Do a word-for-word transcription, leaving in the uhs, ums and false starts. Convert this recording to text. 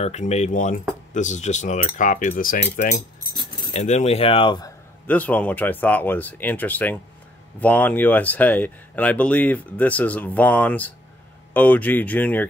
American-made one. This is just another copy of the same thing. And then we have this one, which I thought was interesting, Vaughn U S A, and I believe this is Vaughn's O G Junior.